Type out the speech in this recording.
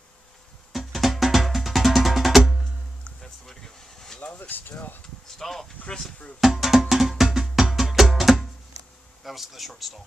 That's the way to go. Love it still. Stall. Chris approved. Okay. That was the short stall.